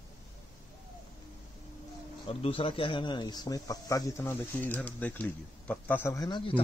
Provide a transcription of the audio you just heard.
और दूसरा क्या है ना, इसमें पत्ता जितना देखिए, इधर देख लीजिए, पत्ता सब है ना जितना।